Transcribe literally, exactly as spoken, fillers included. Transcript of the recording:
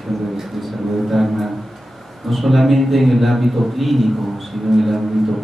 De, de Salud de Tacna, no solamente en el ámbito clínico, sino en el ámbito.